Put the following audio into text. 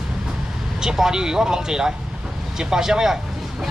这盘鱿鱼我问者来，一百啥物来？